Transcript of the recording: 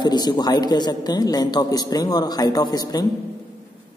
फिर इसी को हाइट कह सकते हैं, length of spring और height of spring.